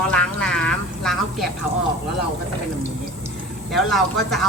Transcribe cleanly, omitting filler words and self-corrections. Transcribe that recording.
ล้างน้ำล้างเอาแกบเขาออกแล้วเราก็จะเป็นแบบนี้ แล้วเราก็จะเอา